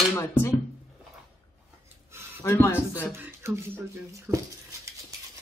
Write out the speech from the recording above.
얼마였지? 얼마였어요? 영수증.